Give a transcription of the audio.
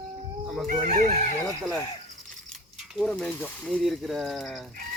நமக்கு வந்து நிலத்தில் கூரை மேய்ஞ்சோம். மீதி இருக்கிற.